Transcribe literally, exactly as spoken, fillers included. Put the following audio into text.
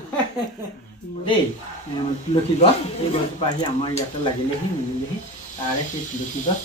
দেই তুলসী গছ, সেই গছজোপা আহি আমাৰ ইয়াতে লাগিলেহি, মিলিলেহি। তাৰে সেই তুলসী গছ।